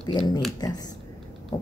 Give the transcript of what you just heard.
Piernitas.